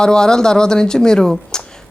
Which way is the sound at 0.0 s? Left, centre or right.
Centre.